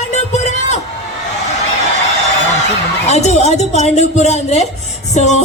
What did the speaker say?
ಪಾಂಡವಪುರ. ಅದು ಪಾಂಡವಪುರ ಅಂದ್ರೆ. ಸೊ.